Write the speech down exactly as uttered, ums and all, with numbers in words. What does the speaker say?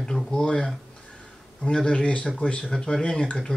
другое. У меня даже есть такое стихотворение, которое